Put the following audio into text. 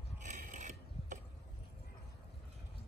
(no speech)